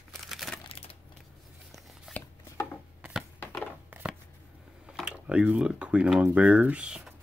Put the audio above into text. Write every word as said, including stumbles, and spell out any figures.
Ayula, Queen Among Bears.